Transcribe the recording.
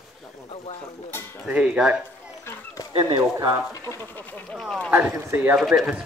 So here you go. In they all come. As you can see, you have a bit of a